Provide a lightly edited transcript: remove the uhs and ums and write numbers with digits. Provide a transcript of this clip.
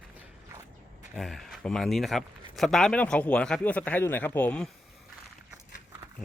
ประมาณนี้นะครับ สตาร์ทไม่ต้องเผาหัวนะครับ พี่อ้วนสตาร์ทให้ดูหน่อยครับผม